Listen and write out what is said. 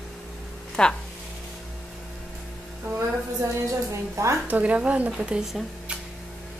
Tá. A mamãe vai fazer a unha já vem, tá? Tô gravando, Patrícia.